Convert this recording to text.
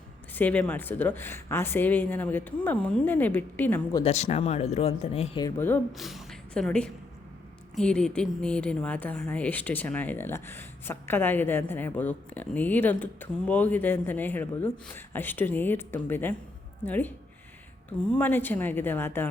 ಸೇವೆ ಮಾಡಿಸಿದ್ರು. ಆ ಸೇವೆಯಿಂದ ನಮಗೆ ತುಂಬ ಮುಂದೆನೇ ಬಿಟ್ಟು ನಮಗೂ ದರ್ಶನ ಮಾಡಿದ್ರು ಅಂತಲೇ ಹೇಳ್ಬೋದು. ಸೊ ನೋಡಿ, ಈ ರೀತಿ ನೀರಿನ ವಾತಾವರಣ ಎಷ್ಟು ಚೆನ್ನಾಗಿದೆ ಅಲ್ಲ, ಸಕ್ಕತ್ತಾಗಿದೆ ಅಂತಲೇ ಹೇಳ್ಬೋದು. ನೀರಂತೂ ತುಂಬೋಗಿದೆ ಅಂತಲೇ ಹೇಳ್ಬೋದು, ಅಷ್ಟು ನೀರು ತುಂಬಿದೆ ನೋಡಿ. ತುಂಬಾ ಚೆನ್ನಾಗಿದೆ ವಾತಾವರಣ.